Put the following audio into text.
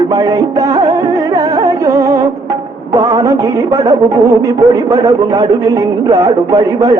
மழை தாராயோ. வானம் இடிபடவு பூமி பொடிபடவும் நடுவில் நின்றாடும் வழிவழ.